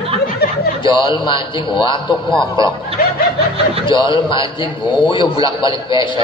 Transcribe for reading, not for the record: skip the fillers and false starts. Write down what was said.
Jol mancing watuk ngoklok. Jol mancing nguyuh bolak-balik WC.